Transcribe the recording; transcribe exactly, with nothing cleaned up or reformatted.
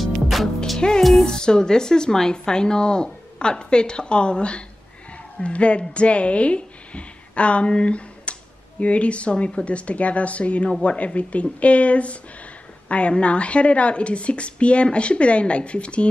Okay, so this is my final outfit of the day. Um, you already saw me put this together, so you know what everything is. I am now headed out. It is six p m I should be there in like fifteen.